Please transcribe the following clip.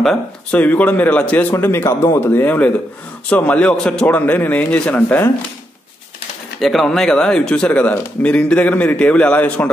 So ఇవి కూడా మీరు ఇలా చేసుకుంటే మీకు అర్థం అవుతుంది, ఏం లేదు. సో మళ్ళీ ఒకసారి చూడండి, నేను ఏం చేశానంటే ఇక్కడ ఉన్నాయి కదా, ఇవి చూసారు కదా, మీరు ఇంటి దగ్గర మీరు టేబుల్ ఎలా వేసుకుంటారు.